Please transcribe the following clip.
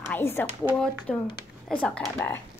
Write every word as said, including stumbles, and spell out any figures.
It's a water. It's okay, bye.